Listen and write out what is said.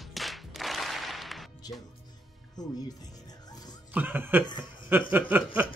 Joe, who were you thinking of?